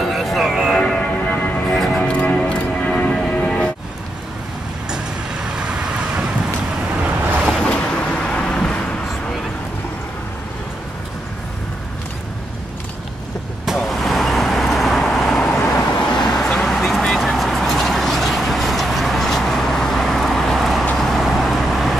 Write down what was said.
Someone please pay attention to the